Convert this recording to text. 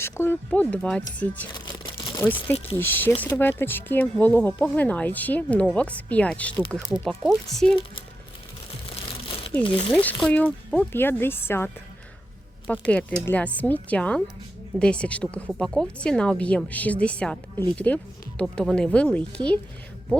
По 20. Ось такі ще серветочки, вологопоглинаючі, Новакс, 5 штук їх в упаковці. І зі знижкою по 50. Пакети для сміття, 10 штук їх в упаковці на об'єм 60 літрів, тобто вони великі, по